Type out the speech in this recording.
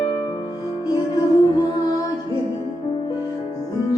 Яка буває.